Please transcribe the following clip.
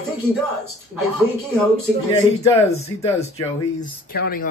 Think he does. I think he hopes he gets. Yeah, he does. He does, Joe. He's counting on.